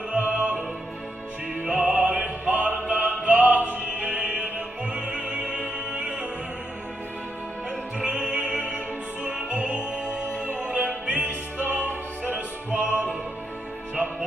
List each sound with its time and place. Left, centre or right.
0.1 s music: right
1.6 s opera: right
8.0 s music: right